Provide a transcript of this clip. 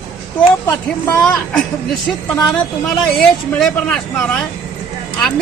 तो पाठिंबा निश्चितपणानं तुम्हाला यश मिळेपर्यंत असणार आहे. आम्ही.